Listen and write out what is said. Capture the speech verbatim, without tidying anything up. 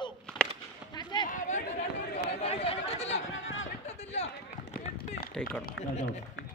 Take out.